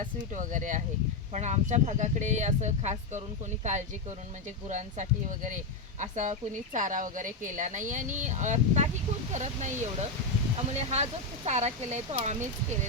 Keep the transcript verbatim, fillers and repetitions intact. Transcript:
Sweet वगैरे आहे. पण आमच्या भागाकडे असं खास करून कोणी काळजी करून म्हणजे गुरांसाठी वगैरे असा कोणी चारा वगैरे केला नाही आणि आत्ताही कोण करत नाही एवढं. त्यामुळे हा जो चारा केला आहे तो आम्हीच केलेला.